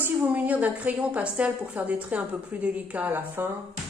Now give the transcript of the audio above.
Aussi vous munir d'un crayon pastel pour faire des traits un peu plus délicats à la fin.